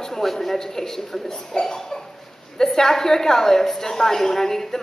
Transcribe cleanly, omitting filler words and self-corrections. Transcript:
More than an education from this school. The staff here at Galileo stood by me when I needed the